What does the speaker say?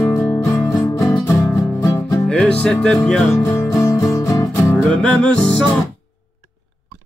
Et c'était bien le même sang.